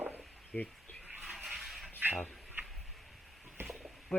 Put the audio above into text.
Hit.